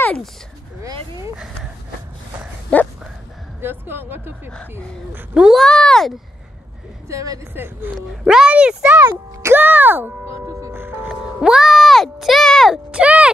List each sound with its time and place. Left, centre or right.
2.7 s a sound: left
3.6 s speech: right
5.5 s speech: centre
7.1 s speech: right
7.5 s speech: right
8.2 s speech: centre
9.0 s speech: right
10.2 s speech: right
10.7 s music: right
11.4 s music: centre
12.9 s a sound: centre